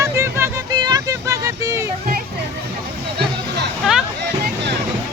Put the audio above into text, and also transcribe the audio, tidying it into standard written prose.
की बघती, की बघती.